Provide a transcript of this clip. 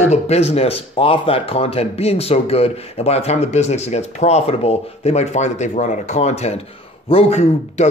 A business off that content being so good, and by the time the business gets profitable, they might find that they've run out of content. Roku does.